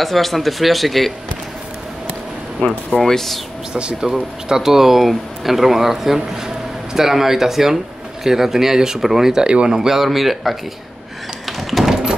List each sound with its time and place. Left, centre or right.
0.0 s speech: centre
2.9 s speech: centre
3.7 s speech: right
4.1 s speech: centre
9.5 s speech: right
9.8 s speech: centre
11.4 s a sound: centre